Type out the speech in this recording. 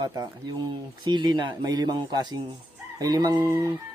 Bata, yung sili na may limang klaseng, may limang